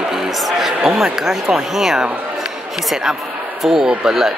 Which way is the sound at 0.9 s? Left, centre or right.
Centre.